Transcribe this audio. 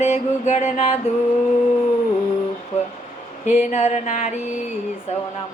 ગુગળના ધૂપ, હે નર નારી સૌના.